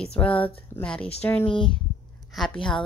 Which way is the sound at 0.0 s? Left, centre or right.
Centre.